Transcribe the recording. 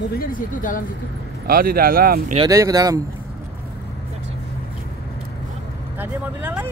Mobilnya di situ, dalam situ. Oh, di dalam. Ya udah, ya ke dalam. Tadi mobilnya lain.